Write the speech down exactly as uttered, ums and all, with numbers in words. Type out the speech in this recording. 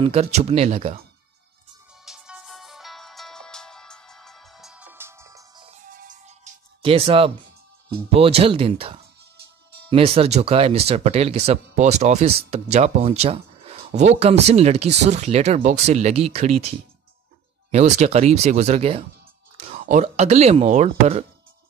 बनकर छुपने लगा। कैसा बोझल दिन था। मैं सर झुकाए मिस्टर पटेल के सब पोस्ट ऑफिस तक जा पहुंचा। वो कमसिन लड़की सुर्ख लेटर बॉक्स से लगी खड़ी थी। मैं उसके करीब से गुजर गया और अगले मोड़ पर।